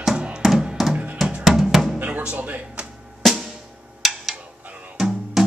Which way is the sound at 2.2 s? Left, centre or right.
Right.